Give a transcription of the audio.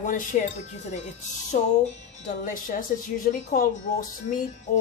I want to share it with you today. It's so delicious. It's usually called roast meat.